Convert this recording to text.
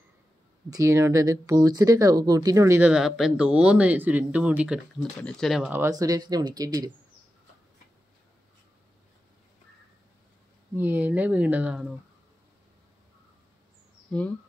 ജീവനോട് ഇത് പൂച്ചയുടെ കൂട്ടിനുള്ളിലതാ. അപ്പം എന്തോന്ന് ചുരുണ്ട് മൂടി കിടക്കുന്നു. പടച്ചോനെ, വാവാ സുരേഷിനെ വിളിക്കേണ്ടി വരും. ഇല വീണതാണോ?